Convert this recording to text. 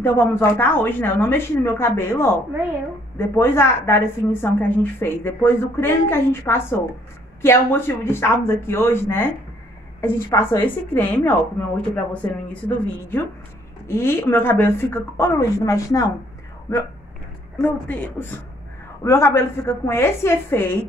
Então vamos voltar hoje, né? Eu não mexi no meu cabelo, ó. Nem eu. Depois da definição que a gente fez, depois do creme que a gente passou, que é o motivo de estarmos aqui hoje, né? A gente passou esse creme, ó, como eu mostrei pra você no início do vídeo. E o meu cabelo fica... Ô, Luiz, não mexe não. Meu Deus. O meu cabelo fica com esse efeito.